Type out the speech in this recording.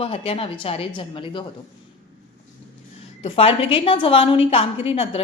હત્યાના વિચારે જન્મ લીધો હતો. તો ફાયર બ્રિગેડના જવાનોની કામગીરીના.